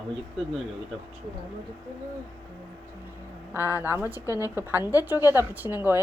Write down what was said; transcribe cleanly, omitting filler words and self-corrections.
나머지 끈을 여기다 붙이는 나머지 끈을 그거 붙이는 아, 나머지 끈을 그 반대쪽에다 붙이는 거예요?